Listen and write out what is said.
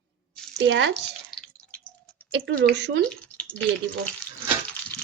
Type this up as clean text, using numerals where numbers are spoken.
পেঁয়াজ, একটু রসুন দিয়ে দিব।